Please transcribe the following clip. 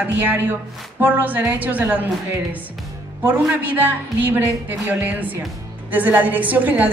A diario por los derechos de las mujeres, por una vida libre de violencia. Desde la Dirección General.